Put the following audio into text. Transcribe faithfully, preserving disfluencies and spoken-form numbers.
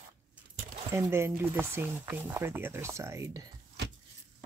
And then do the same thing for the other side.